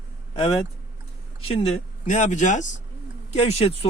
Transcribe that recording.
Evet. Şimdi ne yapacağız? Gevşet.